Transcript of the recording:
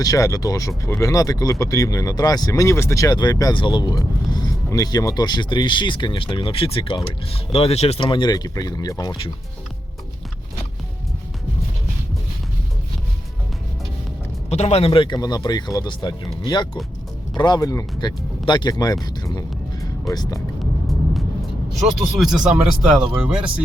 Вистачає для того, щоб обігнати, коли потрібно, і на трасі. Мені вистачає 2,5 з головою. У них є мотор 6.3.6, звісно, він взагалі цікавий. А давайте через трамвайні рейки проїдемо, я помовчу. По трамвайним рейкам вона проїхала достатньо м'яко, правильно, так, як має бути. Ну, ось так. Що стосується саме рестайлової версії,